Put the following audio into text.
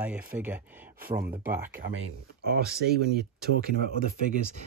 Leia figure from the back. I mean, Arcee, when you're talking about other figures,